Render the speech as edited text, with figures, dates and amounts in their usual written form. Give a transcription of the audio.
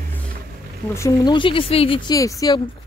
В общем, научите своих детей, все.